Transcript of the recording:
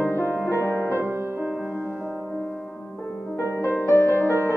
(no speech)